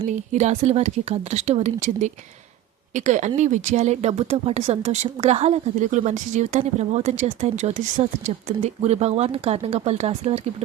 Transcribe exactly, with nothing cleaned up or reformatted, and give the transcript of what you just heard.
ఈ రాశుల వారికి ఇక అదృష్టం వరించింది. ఇక అన్ని విజయాలే, డబ్బుతో పాటు సంతోషం. గ్రహాల కదలికలు మనిషి జీవితాన్ని ప్రభావితం చేస్తాయని జ్యోతిష శాస్త్రం చెప్తుంది. గురు భగవాన్ కారణంగా పలు రాశుల వారికి ఇప్పుడు.